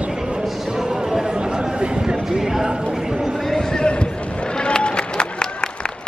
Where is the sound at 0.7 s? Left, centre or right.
Right.